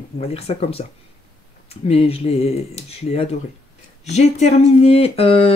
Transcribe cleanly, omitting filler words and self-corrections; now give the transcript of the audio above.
On va dire ça comme ça. Mais je l'ai adoré. J'ai terminé.